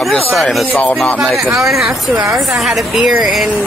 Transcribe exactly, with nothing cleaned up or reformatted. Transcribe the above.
I'm just saying, it's all not making. An hour and a half, two hours. I had a beer and.